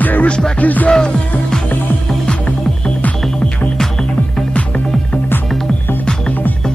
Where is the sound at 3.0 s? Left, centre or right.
Left.